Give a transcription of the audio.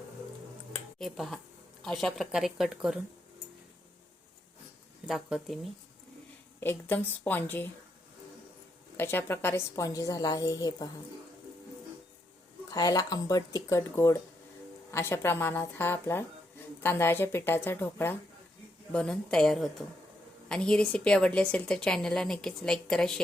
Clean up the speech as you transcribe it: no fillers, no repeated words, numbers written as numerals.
हे पहा, अशा प्रकारे कट करून दाखवते मी. एकदम स्पॉन्जी, कशा प्रकारे स्पॉन्जी झाला आहे हे पहा. खायला आंबट, तिखट, गोड अशा प्रमाणात हा आपला तांदळाच्या पिठाचा ढोकळा बनून तयार होतो. आणि ही रेसिपी आवडली असेल तर चॅनलला नक्कीच लाईक करा, शेअर.